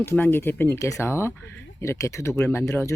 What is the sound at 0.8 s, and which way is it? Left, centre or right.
Speech, left.